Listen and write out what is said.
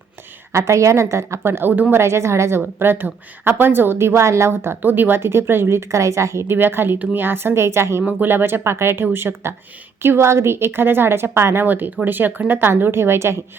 आता यानंतर आपण औदुंबराच्या झाडाजवळ प्रथम आपण जो दिवा आणला होता तो दिवा तिथे प्रज्वलित करायचा आहे. दिव्याखाली तुम्ही आसन द्यायचं आहे, मग गुलाबाच्या पाकळ्या ठेवू शकता किंवा अगदी एखाद्या झाडाच्या पानावरती थोडेसे अखंड तांदूळ ठेवायचे आहे.